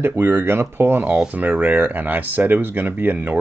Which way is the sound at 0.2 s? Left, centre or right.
Right.